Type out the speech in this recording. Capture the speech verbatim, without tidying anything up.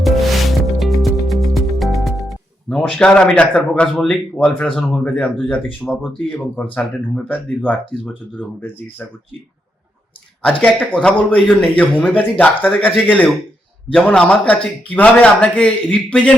নমস্কার, আমি doctor Prakash Mallick, world federation হোমিওপ্যাথির আন্তর্জাতিক সভাপতি এবং কনসালটেন্ট হোমিওপ্যাথ। দীর্ঘ আটত্রিশ বছর ধরে হোমিওপ্যাথি চিকিৎসা করছি। আজকে একটা কথা বলবো এই জন্যে যে হোমিওপ্যাথি ডাক্তারের কাছে গেলেও যেমন আমার কাছে কিভাবে আপনাকে রিপ্রেজেন্ট।